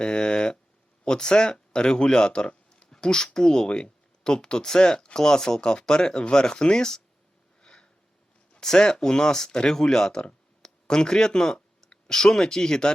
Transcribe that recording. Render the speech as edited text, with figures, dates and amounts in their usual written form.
Оце регулятор пушпуловий. Тобто це клацалка вверх-вниз. Це у нас регулятор. Конкретно, що на тій гітарі?